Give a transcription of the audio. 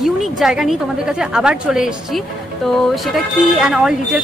Unique জায়গা নিয়ে তোমাদের কাছে আবার চলে এসেছি। তো সেটা কি and all details.